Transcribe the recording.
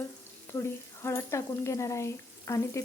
थोडी हळद टाकून घेणार आहे आणि ते.